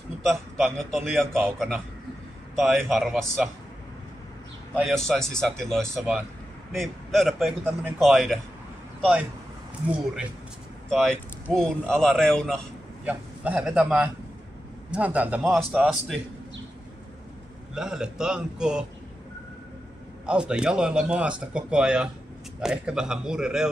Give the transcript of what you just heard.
Mutta tangot on liian kaukana tai harvassa tai jossain sisätiloissa vaan. Niin löydäpä joku tämmönen kaide tai muuri tai puun alareuna ja lähde vetämään ihan täältä maasta asti lähelle tankoa. Auta jaloilla maasta koko ajan ja ehkä vähän muurin.